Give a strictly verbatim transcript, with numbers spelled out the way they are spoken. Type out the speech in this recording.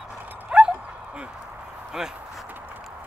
Come here. Come here.